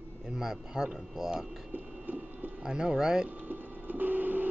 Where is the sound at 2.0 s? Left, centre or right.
Right.